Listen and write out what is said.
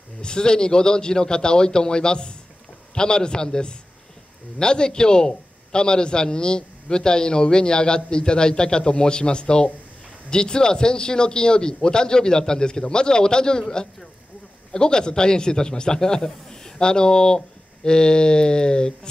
すでにご存知の方多いと思います。田丸さんです。なぜ今日田丸さんに舞台の上に上がっていただいたかと申しますと、実は先週の金曜日お誕生日だったんですけど、まずはお誕生日、5月、大変失礼いたしました。